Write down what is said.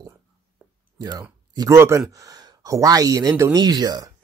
You know, he grew up in Hawaii and Indonesia.